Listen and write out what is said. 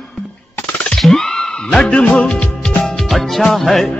నడుము అచ్చా హై.